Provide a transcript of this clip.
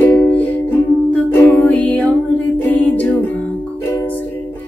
तुम तो कोई और थी जो आँखों से।